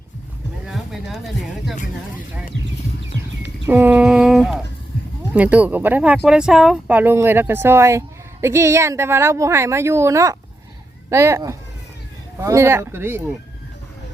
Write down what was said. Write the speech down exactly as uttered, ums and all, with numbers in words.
เป็นหยังเป็นหยังได้เนี่ยเจ้าเป็นหยังสิใจ อืม แม่ตู้ก็บ่ได้พักบ่ได้เช่าป่าลุงเลยแล้วก็ซอยตะกี้ย่านแต่ว่าเราบ่ให้มาอยู่เนาะ แล้ว นี่แหละ กะดินี่